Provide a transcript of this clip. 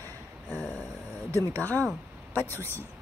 De mes parents, pas de souci.